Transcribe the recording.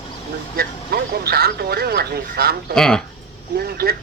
17 วงกลมสามตัวได้หมดนี่ สามตัว 17